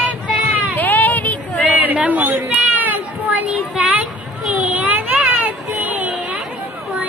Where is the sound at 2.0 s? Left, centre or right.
Right.